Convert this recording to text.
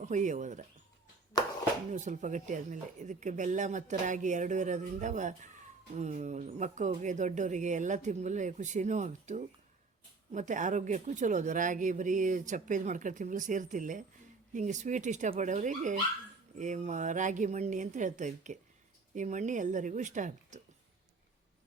ಹೊಯ್ಯವು ಅದ್ರ ಇನ್ನೂ ಸ್ವಲ್ಪ ಗಟ್ಟಿ ಆದಮೇಲೆ. ಇದಕ್ಕೆ ಬೆಲ್ಲ ಮತ್ತು ರಾಗಿ ಎರಡೂ ಇರೋದ್ರಿಂದ ಮಕ್ಕಳಿಗೆ, ದೊಡ್ಡವರಿಗೆ ಎಲ್ಲ ತಿಂಬಲು ಖುಷಿನೂ ಆಗ್ತು ಮತ್ತು ಆರೋಗ್ಯಕ್ಕೂ ಚಲೋ ಅದು. ರಾಗಿ ಬರೀ ಚಪ್ಪೇದು ಮಾಡ್ಕೊಂಡು ತಿಂಬಲು ಸೇರ್ತಿಲ್ಲ. ಹಿಂಗೆ ಸ್ವೀಟ್ ಇಷ್ಟಪಡೋರಿಗೆ ಈ ರಾಗಿ ಮಣ್ಣಿ ಅಂತ ಹೇಳ್ತಾರೆ ಇದಕ್ಕೆ. ಈ ಮಣ್ಣಿ ಎಲ್ಲರಿಗೂ ಇಷ್ಟ ಆಗ್ತು.